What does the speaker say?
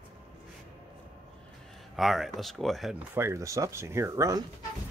All right, let's go ahead and fire this up so you can hear it run.